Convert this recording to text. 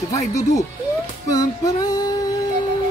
Vai, Dudu! Pam, param.